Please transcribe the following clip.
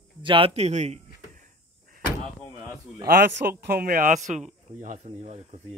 जाती हुई आंखों में आंसू, आंखों में आंसू, कोई आंसू नहीं हुआ, खुशी।